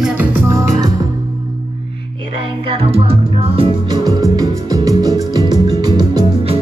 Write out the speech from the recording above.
Here before. It ain't gonna work no more.